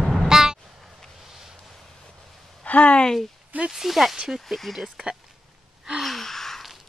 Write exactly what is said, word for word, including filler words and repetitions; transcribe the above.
Bye. Hi. Let's see that tooth that you just cut.